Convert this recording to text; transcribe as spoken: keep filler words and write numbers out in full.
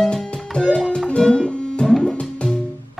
(no speech)